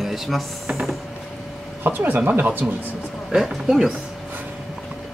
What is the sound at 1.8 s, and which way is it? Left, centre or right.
Speech, right.